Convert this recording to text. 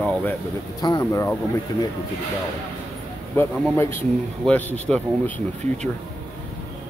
All that, but at the time they're all going to be connected to the dolly. But I'm going to make some lesson stuff on this in the future.